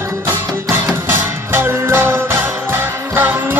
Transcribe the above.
흘러가는.